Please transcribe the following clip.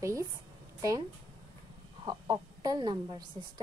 Base 10 octal number system.